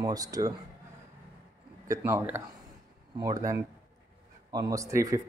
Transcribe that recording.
Almost कितना हो गया, more than almost 350।